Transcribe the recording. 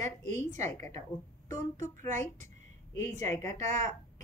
এই জায়গাটা অত্যন্ত ব্রাইট, এই জায়গাটা।